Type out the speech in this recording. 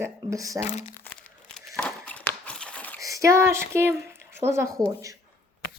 Без цього. Стяжки, що захочеш.